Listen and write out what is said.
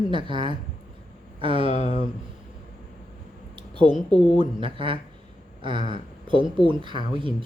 นะคะ ผงปูนนะคะ ผงปูนขาวหิน